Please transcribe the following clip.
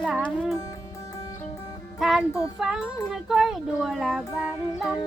หลัง ท่านผู้ฟังให้ค่อยดูละบางลำ